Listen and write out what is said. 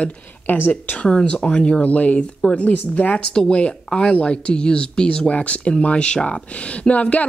As it turns on your lathe, or at least that's the way I like to use beeswax in my shop. Now I've got